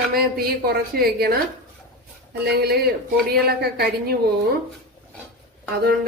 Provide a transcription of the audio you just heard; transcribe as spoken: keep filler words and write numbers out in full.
സമയം തീ കുറച്ച് വെക്കണം, അല്ലെങ്കിൽ പൊടികളൊക്കെ കരിഞ്ഞു പോകും. അതുകൊണ്ട്.